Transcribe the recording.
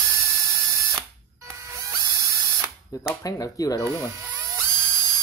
Thì tóc thắng đạo chiêu đầy đủ lắm rồi.